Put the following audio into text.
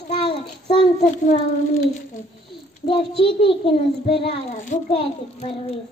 Стала сонце променистим, де вчительки назбирала букетик барвистий.